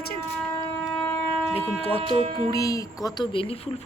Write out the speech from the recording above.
দেখুন কত কুঁড়ি, কত বেলি ফুল।